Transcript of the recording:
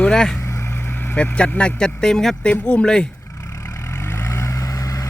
ดูนะ แบบจัดหนักจัดเต็มครับ เต็มอุ้มเลย